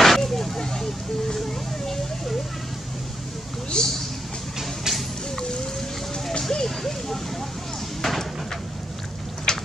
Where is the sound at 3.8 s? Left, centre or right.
Left.